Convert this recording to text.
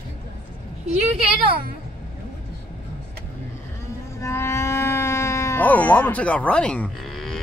You hit him. Oh, the llama took off running.